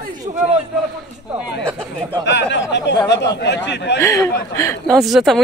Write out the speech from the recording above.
E se o relógio dela for digital? Tá, não, tá bom, pode ir, pode ir, pode ir. Nossa, já tá muito.